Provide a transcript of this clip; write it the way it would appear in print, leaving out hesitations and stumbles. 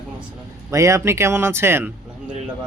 ভাইয়া, আপনি কেমন আছেন? আলহামদুলিল্লাহ।